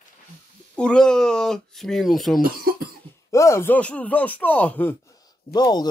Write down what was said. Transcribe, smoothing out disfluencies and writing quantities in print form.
Ура! С минусом. За что? Долго.